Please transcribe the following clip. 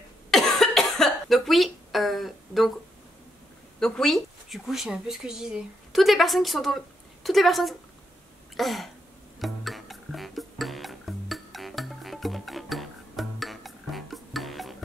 Donc oui, donc oui. Du coup, je sais même plus ce que je disais. Toutes les personnes qui sont tombées... Toutes les personnes...